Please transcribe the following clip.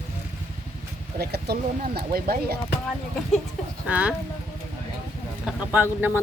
Pero katulo na na, way bayad. Ha? Kakapagod naman.